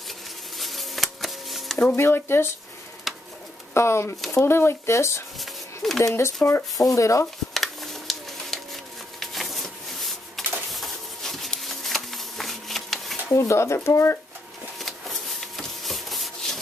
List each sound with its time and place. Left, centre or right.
0.6 s a sound: centre
2.0 s speech: left
3.1 s bird: centre
3.7 s speech: left
5.4 s a sound: centre
6.0 s speech: left
7.5 s a sound: centre
13.3 s speech: left
14.8 s rub: centre